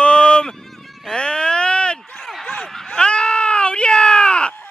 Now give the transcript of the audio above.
And oh, yeah!